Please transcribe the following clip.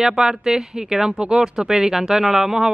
Aparte y queda un poco ortopédica, entonces nos la vamos a